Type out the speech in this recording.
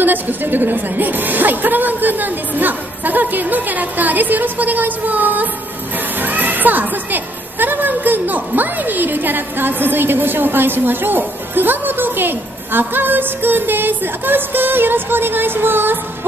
なしくしててくださいね。はい、カラマンくんなんですが、佐賀県のキャラクターです。よろしくお願いします。さあ、そしてカラマンくんの前にいるキャラクター、続いてご紹介しましょう。熊本県赤牛くんです。赤牛くん、よろしくお願いします。